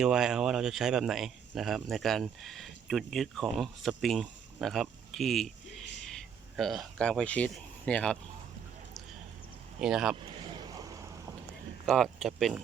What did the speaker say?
เอาว่าเราจะใช้แบบไหนนะครับ ในการ จุดยึดของสปริงนะครับ ที่ กลางไฟชีตเนี่ยครับ นี่นะครับ ก็จะเป็น